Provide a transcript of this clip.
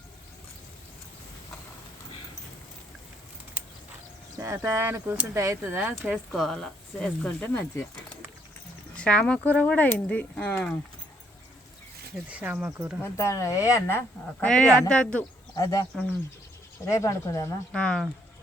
శాతాన్ని కూర్చుంటే అవుతుందా? చేసుకోవాలా, చేసుకుంటే మంచిగా. శామకూర కూడా అయింది. ఇది శామకూర. కొంత ఏ అన్న? ఏ అద్దు అద్దు. అదా, రేపు అనుకుందామా? ఆ.